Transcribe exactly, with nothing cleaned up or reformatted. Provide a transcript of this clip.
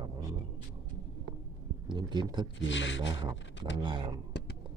Những kiến thức gì mình đã học, đã làm.